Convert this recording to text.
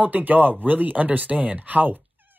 Don't think y'all really understand how